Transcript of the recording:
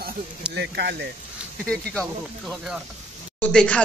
ले खा ले। एक ही खाबो। तो देखा।